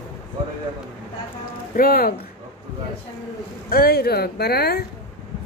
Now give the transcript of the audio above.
রগ, এই রগ বাড়া।